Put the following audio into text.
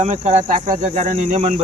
તમે ખરા તાકડા જગાડે ને એને મને.